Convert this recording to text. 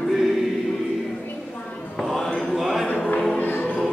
Me. Long and winding road.